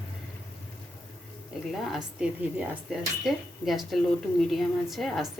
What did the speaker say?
এগুলা আস্তে ধীরে আস্তে আস্তে, গ্যাসটা low to medium আছে, আস্তে।